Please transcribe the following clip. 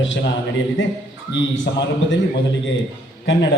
ಪ್ರದರ್ಶನ ನಡೆಯಲಿದೆ. ಈ ಸಮಾರಂಭದಲ್ಲಿ ಮೊದಲಿಗೆ ಕನ್ನಡ.